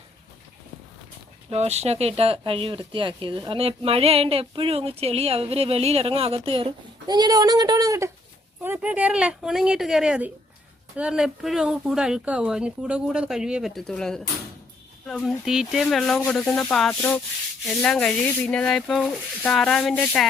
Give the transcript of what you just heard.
ലോഷനൊക്കെ ഇട്ട കഴുകി വൃത്തിയാക്കിയത്. കാരണം മഴയായതുകൊണ്ട് എപ്പോഴും അങ്ങ് ചെളി, അവർ വെളിയിലിറങ്ങും, അകത്ത് കയറും. ഞാൻ ഉണങ്ങട്ടെ ഉണങ്ങട്ടെ, ഉണപ്പോഴും കയറല്ലേ, ഉണങ്ങിയിട്ട് കയറിയാൽ മതി. അത് കാരണം എപ്പോഴും അങ്ങ് കൂടെ അഴുക്കാവുക, ഇനി കൂടെ കൂടെ കഴുകിയേ പറ്റത്തുള്ളൂ. അത് തീറ്റയും വെള്ളവും കൊടുക്കുന്ന പാത്രവും എല്ലാം കഴുകി. പിന്നെ അതായിപ്പം താറാവിന്റെ.